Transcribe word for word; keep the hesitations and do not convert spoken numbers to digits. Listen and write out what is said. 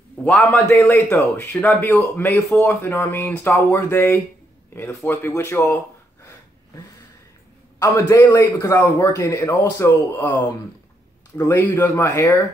Why am I a day late though? Should I be May fourth? You know what I mean? Star Wars Day. May the fourth be with y'all. I'm a day late because I was working, and also um, the lady who does my hair,